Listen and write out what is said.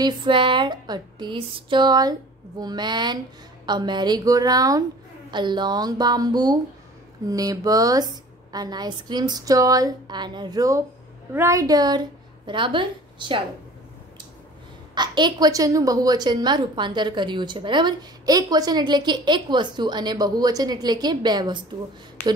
Fair, a tea stall, woman, a merry-go-round, a long bamboo, neighbors, an ice cream stall and a rope rider. બરાબર? ચાલો, આ એક વચનનું બહુવચનમાં રૂપાંતર કર્યું છે, બરાબર? એક વચન એટલે કે એક વસ્તુ અને બહુવચન એટલે કે બે વસ્તુઓ. તો